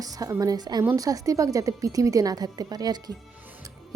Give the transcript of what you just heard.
মানে এমন শাস্তি পাক যাতে পৃথিবীতে না থাকতে পারে আর কি।